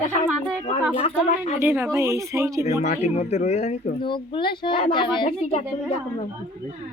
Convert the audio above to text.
আরে বাবা, এই সাইডে। মাটির মধ্যে রয়ে যায়নি তো? লোকগুলো সব যাবে।